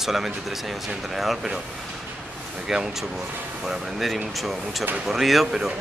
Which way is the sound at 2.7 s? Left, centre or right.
Centre.